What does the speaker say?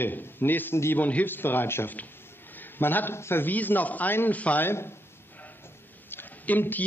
Nächstenliebe und Hilfsbereitschaft. Man hat verwiesen auf einen Fall im